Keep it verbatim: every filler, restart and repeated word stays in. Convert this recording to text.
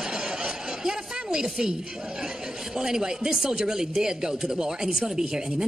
He had a family to feed. Well, anyway, this soldier really did go to the war, and he's going to be here any minute.